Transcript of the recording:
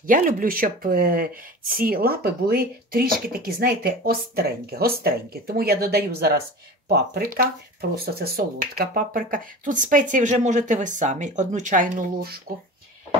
Я люблю, щоб ці лапи були трішки такі, знаєте, остренькі, гостренькі. Тому я додаю зараз паприка, просто це солодка паприка. Тут спеції вже можете ви самі, одну чайну ложку.